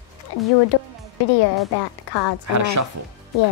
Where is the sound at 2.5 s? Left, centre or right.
Right.